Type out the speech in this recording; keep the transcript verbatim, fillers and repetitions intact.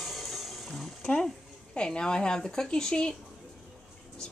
Okay. Okay, now I have the cookie sheet.